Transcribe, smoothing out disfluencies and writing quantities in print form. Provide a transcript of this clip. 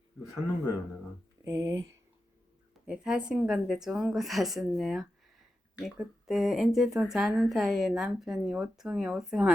이거 샀는 거예요, 내가. 네. 네, 사신 건데 좋은 거 사셨네요. 네, 그때 엔지동 자는 사이에 남편이 옷통에 옷을